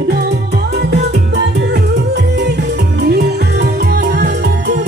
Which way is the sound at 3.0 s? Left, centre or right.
Right.